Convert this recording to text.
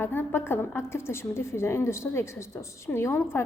Bakalım aktif taşıma, difüzyon, endositoz, eksositoz. Şimdi yoğunluk farkı.